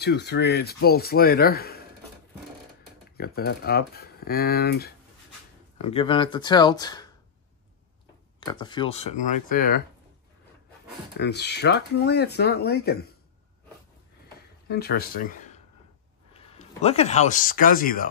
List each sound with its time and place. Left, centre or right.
0.0 s speech: left
3.2 s speech: left
5.8 s speech: centre
8.4 s speech: centre
11.1 s speech: left
14.7 s speech: left